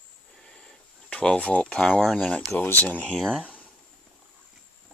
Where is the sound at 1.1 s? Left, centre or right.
Left.